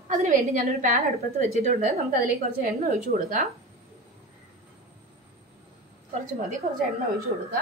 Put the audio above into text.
അതിനുവേണ്ടി ഞാനൊരു പാൻ അടുപ്പത്ത് വെച്ചിട്ടുണ്ട്. നമുക്കതിലേക്ക് കുറച്ച് എണ്ണ ഒഴിച്ചു കൊടുക്കാം. കുറച്ച് മതി, കുറച്ച് എണ്ണ ഒഴിച്ചു കൊടുക്കാം.